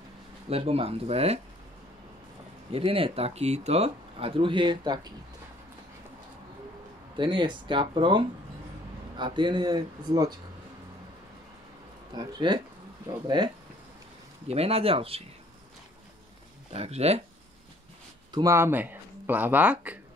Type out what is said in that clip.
Lebo mám dve. Jeden je takýto a druhý je takýto. Ten je s kaprom a ten je s loďkou. Takže, dobre, ideme na ďalšie. Takže, tu máme plavák.